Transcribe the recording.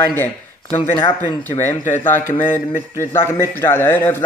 Him. Something happened to him, so it's like a murder mystery. It's like a mystery out there. I don't know if